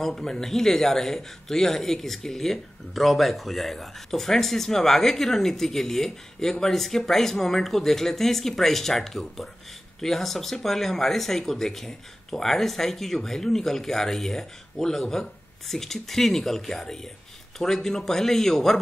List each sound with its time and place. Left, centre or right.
0.0 s speech: centre